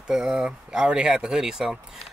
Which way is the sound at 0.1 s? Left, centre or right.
Centre.